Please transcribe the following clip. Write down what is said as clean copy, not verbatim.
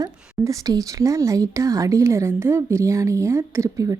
இந்த ஸ்டேஜில் லைட்டாக அடியிலிருந்து பிரியாணியை திருப்பி.